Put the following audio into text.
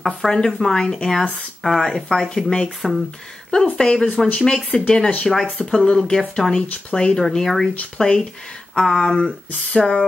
A friend of mine asked if I could make some little favors. When she makes a dinner, she likes to put a little gift on each plate or near each plate. So